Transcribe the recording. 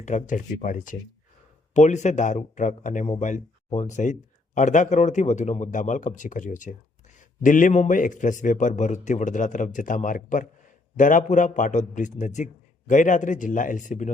Truck ઝડપી પાડી છે. પોલીસે દારૂ, ટ્રક અને મોબાઈલ ફોન સહિત અડધા કરોડથી વધુનો મુદ્દામાલ કબજે કર્યો છે. દિલ્હી મુંબઈ એક્સપ્રેસ વે પર ભરૂચથી વડોદરા તરફ જતા માર્ગ પર દરાપુરા પાટોદ બ્રિજ નજીક ગઈ રાત્રે જિલ્લા એલસીબીનો